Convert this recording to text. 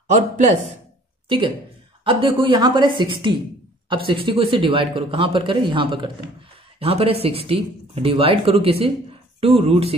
और प्लस, ठीक है, अब देखो यहाँ पर है 60, अब 60 को इसे डिवाइड करो, कहाँ पर करें, यहाँ पर करते हैं, यहाँ पर है 60, डिवाइड करो किसे, 2 √6।